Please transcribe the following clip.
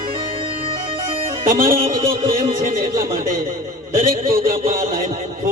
તમારો આ બધો પ્રેમ છે ને, એટલા માટે દરેક પ્રોગ્રામમાં આ લાઈન.